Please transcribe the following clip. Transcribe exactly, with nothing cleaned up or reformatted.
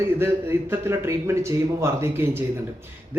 ഇത് ഇത്തരത്തിലുള്ള ട്രീറ്റ്മെൻറ്റ് ചെയ്യുമ്പോൾ വർദ്ധിക്കുകയും ചെയ്യുന്നുണ്ട്. ഇത്.